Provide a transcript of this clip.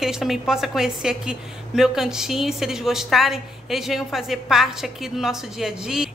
Que eles também possam conhecer aqui meu cantinho, se eles gostarem, eles venham fazer parte aqui do nosso dia a dia.